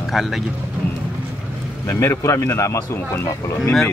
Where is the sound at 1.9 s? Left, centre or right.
Left.